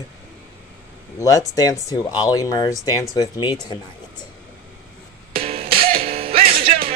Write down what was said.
Let's dance to Olly Murs' Dance With Me Tonight. Ladies and gentlemen.